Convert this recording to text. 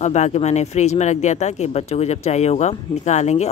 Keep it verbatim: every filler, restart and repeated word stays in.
और बाकी मैंने फ्रिज में रख दिया था कि बच्चों को जब चाहिए होगा निकालेंगे।